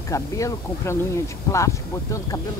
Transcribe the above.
Cabelo, comprando unha de plástico, botando cabelo.